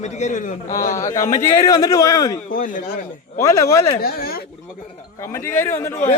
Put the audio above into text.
കമ്മിറ്റിക്കാര് വന്നിട്ട് പോയാ മതി. പോലെ പോലെ കമ്മിറ്റിക്കാര് വന്നിട്ട് പോയാ.